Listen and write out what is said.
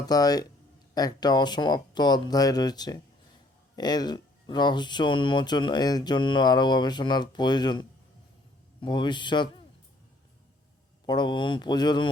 খাতায় একটা অসমাপ্ত অধ্যায় রয়েছে। এর রহস্য উন্মোচন এর জন্য আরও গবেষণার প্রয়োজন। ভবিষ্যৎ প্রজন্ম।